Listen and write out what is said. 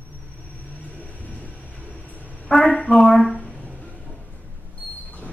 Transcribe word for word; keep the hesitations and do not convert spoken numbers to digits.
First floor.